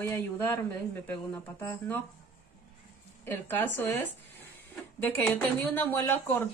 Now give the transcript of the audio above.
Voy a ayudar, me pegó una patada. No. El caso es de que yo tenía una muela cortada.